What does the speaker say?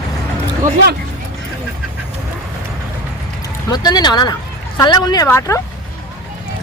మొత్తం మొత్తం తిన్నావా నాన్న? చల్లగా ఉన్నాయి వాటర్.